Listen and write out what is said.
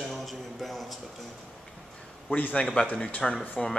Challenging and balanced, I think. What do you think about the new tournament format?